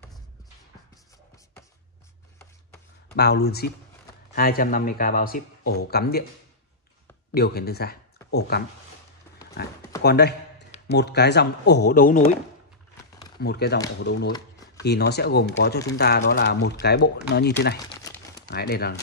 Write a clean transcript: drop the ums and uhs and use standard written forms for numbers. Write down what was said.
Bao luôn ship, 250k bao ship, ổ cắm điện, điều khiển từ xa, ổ cắm. Đấy. Còn đây một cái dòng ổ đấu nối, một cái dòng ổ đấu nối thì nó sẽ gồm có cho chúng ta đó là một cái bộ nó như thế này. Đấy, đây là.